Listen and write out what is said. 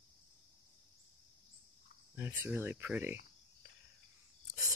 That's really pretty.